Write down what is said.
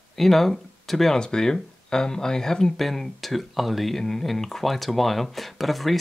You know, to be honest with you, I haven't been to Aldi in quite a while, but I've